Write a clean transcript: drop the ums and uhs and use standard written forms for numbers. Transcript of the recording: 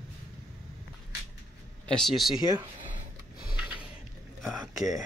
As you see here. Okay.